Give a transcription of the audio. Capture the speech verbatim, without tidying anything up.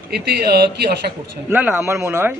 এতে আহ, কি আশা করছেন? না না, আমার মনে হয়।